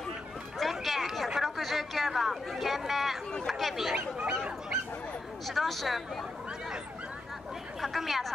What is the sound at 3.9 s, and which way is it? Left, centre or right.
Speech, right.